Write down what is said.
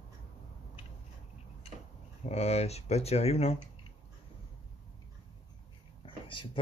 Ouais, c'est pas terrible, hein. C'est pas